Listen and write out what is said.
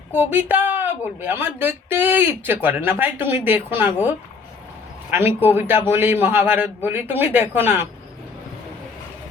কবিতা বলবে, আমার দেখতেই ইচ্ছে করে না। ভাই তুমি দেখো না গো, আমি কবিতা বলি, মহাভারত বলি, তুমি দেখো না।